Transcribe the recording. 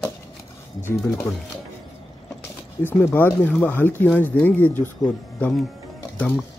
जी बिल्कुल। इसमें बाद में हम हल्की आंच देंगे जिसको दम।